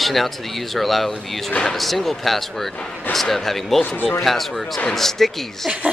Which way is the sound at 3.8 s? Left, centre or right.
Left.